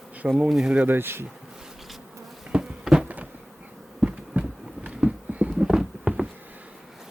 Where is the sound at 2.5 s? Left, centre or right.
Centre.